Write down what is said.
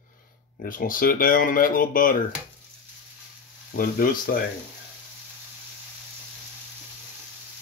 You're just going to sit it down in that little butter. Let it do its thing.